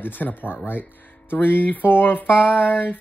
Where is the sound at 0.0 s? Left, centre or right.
Left.